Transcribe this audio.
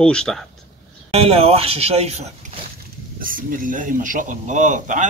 وحوش تحت. لا وحش شايفك، بسم الله ما شاء الله. تعال.